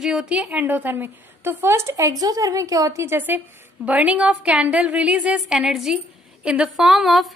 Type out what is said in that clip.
होती है एंडोथर्मिक। तो फर्स्ट एक्सोथर्मिक क्या होती है, जैसे burning of candle releases energy in the form of